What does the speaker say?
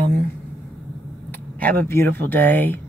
Have a beautiful day.